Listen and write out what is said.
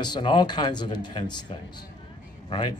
And all kinds of intense things, right?